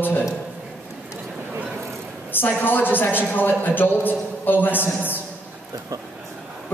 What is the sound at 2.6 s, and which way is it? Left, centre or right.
A man's voice, left.